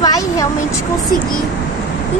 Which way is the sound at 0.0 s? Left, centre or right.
Centre.